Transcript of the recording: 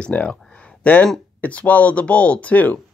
Now. Then it swallowed the bowl too.